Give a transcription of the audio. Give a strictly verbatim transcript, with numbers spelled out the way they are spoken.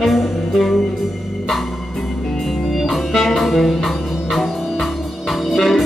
(no speech)